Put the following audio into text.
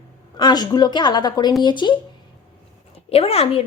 আঁশগুলোকে আলাদা করে নিয়েছি। এবারে আমি এর